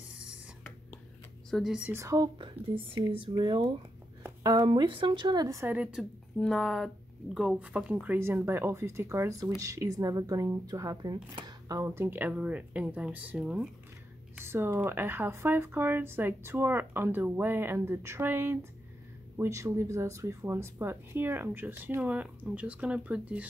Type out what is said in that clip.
So this is Hope, this is Real. With Sungchan, I decided to not go fucking crazy and buy all 50 cards, which is never going to happen. I don't think ever anytime soon. So I have 5 cards, like 2 are on the way and the trade, which leaves us with 1 spot here. I'm just, you know what, I'm just gonna put this.